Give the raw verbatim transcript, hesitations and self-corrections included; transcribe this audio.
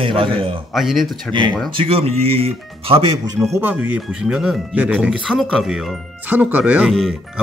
네, 맞아요. 아, 얘네도 잘 예, 먹어요? 지금 이 밥에 보시면 호박 위에 보시면은 이 네네네. 검은 게 산호가루예요. 산호가루요? 예, 예.